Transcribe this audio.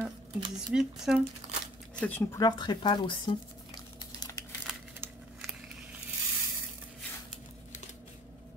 18. C'est une couleur très pâle aussi.